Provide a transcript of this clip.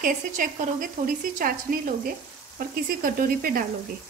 कैसे चेक करोगे, थोड़ी सी चाशनी लोगे और किसी कटोरी पे डालोगे।